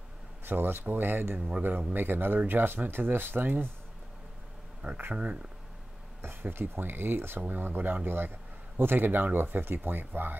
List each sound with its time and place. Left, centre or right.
0.5 s speech: right
4.8 s speech: right
6.4 s speech: right